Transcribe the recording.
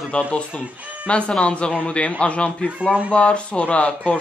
Da dostum. Mən sənə ancaq onu deyim. Ajan P falan var, sonra.